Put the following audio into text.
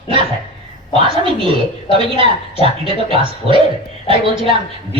না sir, pass আমি বিয়ে, তবে কিনা চাকরিটা তো ক্লাস ফোরের, তাই বলছিলাম।